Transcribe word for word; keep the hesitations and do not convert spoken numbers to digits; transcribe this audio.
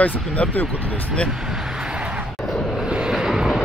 快速になるということですね。